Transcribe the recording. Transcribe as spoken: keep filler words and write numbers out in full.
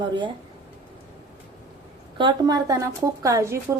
मारूया. Cut मारताना खूप काळजीपूर्वक.